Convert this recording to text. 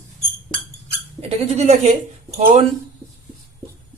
এটাকে যদি লেখে ফোন।